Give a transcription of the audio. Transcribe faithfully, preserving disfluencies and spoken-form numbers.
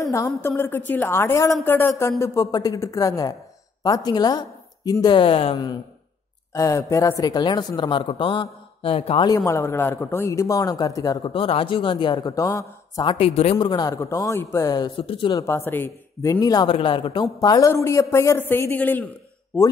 நாம் தமிழர் கட்சியில் அடையாளம் கட கண்டு பட்டுக்கிட்டு இருக்கிறாங்க. பார்த்தீங்களா? இந்த பேராசிரியர் கல்யாண சுந்தரமாக இருக்கட்டும், காளியம்மாள் அவர்களாக இருக்கட்டும், இடும்பாவனம் கார்த்திகா இருக்கட்டும், ராஜீவ்காந்தியாக இருக்கட்டும், சாட்டை துரைமுருகனாக இருக்கட்டும், இப்போ சுற்றுச்சூழல் பாசறை வெண்ணிலா அவர்களாக இருக்கட்டும், பலருடைய பெயர் செய்திகளில்.